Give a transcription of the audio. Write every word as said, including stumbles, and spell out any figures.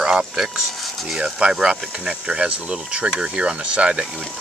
Optics. The uh, fiber optic connector has a little trigger here on the side that you would